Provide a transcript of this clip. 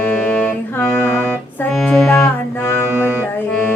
ہاں، سچڑا نام لئے۔